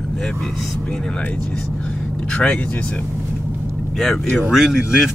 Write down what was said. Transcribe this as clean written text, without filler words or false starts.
That bitch spinning like it just, the track is just, it really lifts.